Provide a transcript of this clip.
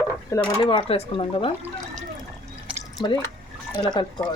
ఇలా మళ్ళీ వాటర్ వేసుకున్నాం కదా, మళ్ళీ ఇలా కలుపుకోవాలి.